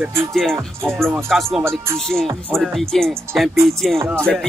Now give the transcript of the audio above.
Putain, on prend un casque, on va des coucher, on des piquer, d'un pétien, tu fais.